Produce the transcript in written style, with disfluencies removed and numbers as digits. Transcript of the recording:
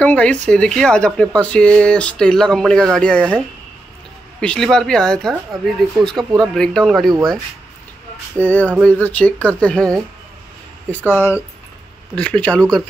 Welcome guys, ये देखिए आज अपने पास ये स्टेला कंपनी का गाड़ी आया है। पिछली बार भी आया था, अभी देखो उसका पूरा ब्रेकडाउन गाड़ी हुआ है। ये हमें इधर चेक करते हैं, इसका डिस्प्ले चालू करते।